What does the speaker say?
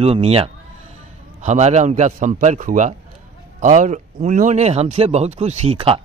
मियाँ, हमारा उनका संपर्क हुआ और उन्होंने हमसे बहुत कुछ सीखा।